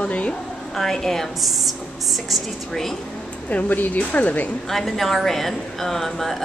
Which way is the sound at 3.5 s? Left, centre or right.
Left.